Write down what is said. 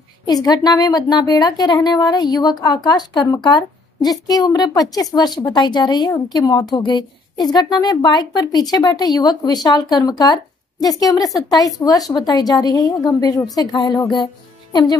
इस घटना में मदनाबेड़ा के रहने वाले युवक आकाश कर्मकार, जिसकी उम्र 25 वर्ष बताई जा रही है, उनकी मौत हो गई। इस घटना में बाइक पर पीछे बैठे युवक विशाल कर्मकार, जिसकी उम्र 27 वर्ष बताई जा रही है, यह गंभीर रूप से घायल हो गए। एमजे।